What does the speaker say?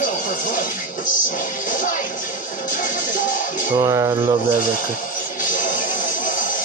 Oh, I love that record.